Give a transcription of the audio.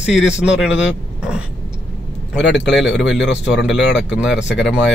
series എന്ന് പറയുന്നത് ഒരു അടുക്കളയിൽ, ഒരു വലിയ റെസ്റ്റോറൻറ്റിൽ നടക്കുന്ന രസകരമായ